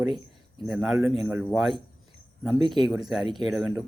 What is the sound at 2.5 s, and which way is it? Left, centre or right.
Speech, centre.